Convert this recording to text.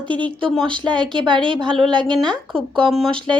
অতিরিক্ত মশলা একেবারেই ভালো লাগে না, খুব কম মশলায়।